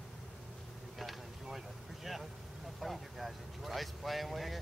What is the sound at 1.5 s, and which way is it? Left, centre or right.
Vehicle, centre.